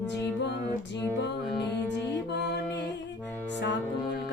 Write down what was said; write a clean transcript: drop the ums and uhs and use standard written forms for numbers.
জীবনে জীবনে। Sakmul.